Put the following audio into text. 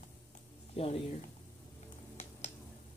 Get out of here.